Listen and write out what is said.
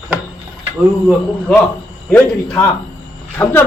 어휴, 고기가 얘들이 다 감자.